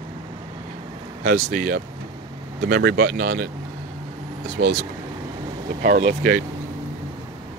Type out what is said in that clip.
Has the memory button on it, as well as the power liftgate.